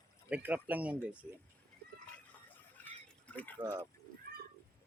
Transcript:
Riprap lang yan, guys. Ayan. Riprap.